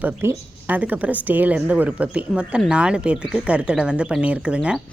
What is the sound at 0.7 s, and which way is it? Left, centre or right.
A woman's voice, right.